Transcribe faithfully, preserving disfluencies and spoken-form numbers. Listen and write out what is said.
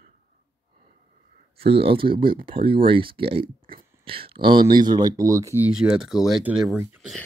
For the Ultimate Party Race game. Oh, and these are like the little keys you have to collect in every.